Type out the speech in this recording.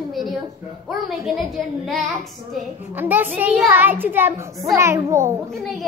Video. We're making a gymnastics. I'm just saying hi to them when I roll. We're gonna get.